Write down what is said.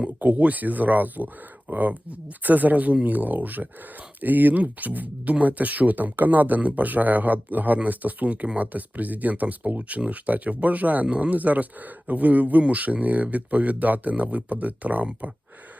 Когось і зразу. Це зрозуміло вже. І, ну, думаєте, що там Канада не бажає гарні стосунки мати з президентом Сполучених Штатів? Бажає, але вони зараз вимушені відповідати на випади Трампа.